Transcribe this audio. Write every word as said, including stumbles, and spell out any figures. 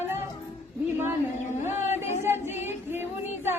भीमान देशाची ठेवून.